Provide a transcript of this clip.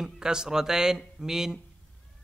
Kasratain min.